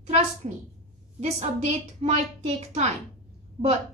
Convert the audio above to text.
Trust me, this update might take time, but